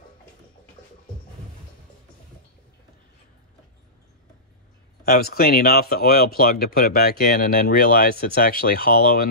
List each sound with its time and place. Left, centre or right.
5.0 s speech: left